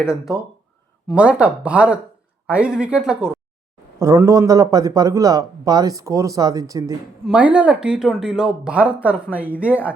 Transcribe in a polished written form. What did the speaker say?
చేయడంతో మొదట భారత్ 5 వికెట్లకు 210 పరుగుల భారీ స్కోరు సాధించింది. మహిళల టీ20లో భారత్ తరఫున ఇదే.